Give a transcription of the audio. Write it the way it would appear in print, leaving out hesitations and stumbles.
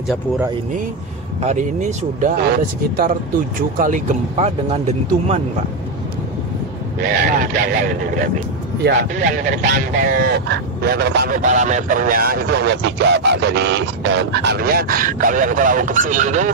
Japura ini hari ini sudah ada sekitar 7 kali gempa dengan dentuman, Pak. Ya, nah, itu berarti. Ya. Tapi yang terpantau parameternya itu hanya 3, Pak. Jadi artinya kalau yang terlalu kecil itu